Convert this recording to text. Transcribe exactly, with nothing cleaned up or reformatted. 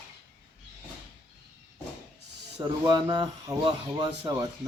सर्वांना हवा हवासा वाटणार.